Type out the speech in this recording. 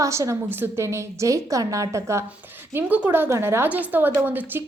ಭಾಷಣ ಮುಗಿಸುತ್ತೇನೆ. ಜೈ ಕರ್ನಾಟಕ. ನಿಮಗೂ ಕೂಡ ಗಣರಾಜ್ಯೋತ್ಸವದ ಒಂದು ಚಿಕ್ಕ.